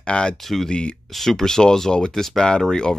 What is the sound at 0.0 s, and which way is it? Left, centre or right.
Speech, centre.